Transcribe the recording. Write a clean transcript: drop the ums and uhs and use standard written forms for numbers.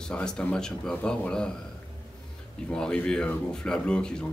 Ça reste un match un peu à part, voilà. Ils vont arriver gonflés à bloc, ils ont